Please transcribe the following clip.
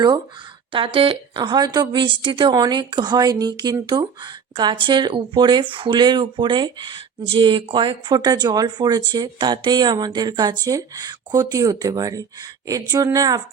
তাতে হয়তো বৃষ্টিতে অনেক হয়নি, কিন্তু গাছের উপরে ফুলের উপরে যে কয়েক ফোঁটা জল পড়েছে তাতেই আমাদের গাছের ক্ষতি হতে পারে। এর জন্যে।